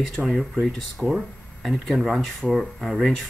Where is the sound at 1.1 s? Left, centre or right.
Centre.